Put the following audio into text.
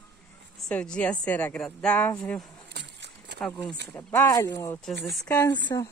Seu dia ser agradável. Alguns trabalham, outros descansam.